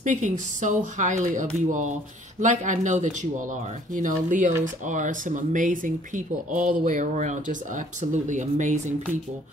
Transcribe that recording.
Speaking so highly of you all, like I know that you all are. You know, Leos are some amazing people all the way around, just absolutely amazing people.